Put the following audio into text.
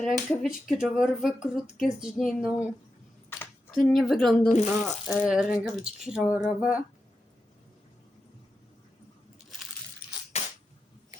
Rękawiczki rowerowe krótkie z dzieniną. To nie wygląda na rękawiczki rowerowe.